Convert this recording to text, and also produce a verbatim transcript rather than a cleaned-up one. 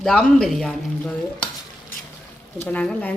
தம் பிரியாணின்றது. இப்போ நாங்கள்.